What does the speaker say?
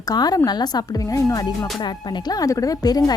காரம் நல்லா சாப்பிடுவீங்கன்னா இன்னும் அதிகமாக கூட ஆட் பண்ணிக்கலாம். அது கூடவே பெருங்காயம்.